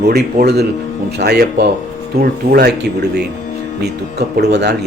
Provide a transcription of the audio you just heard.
நொடி பொழுதில் உன் சாயப்பா தூள் தூளாக்கி விடுவேன். நீ துக்கப்படுவதால்.